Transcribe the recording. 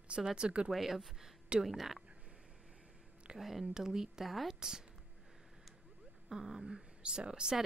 So that's a good way of doing that. Go ahead and delete that. So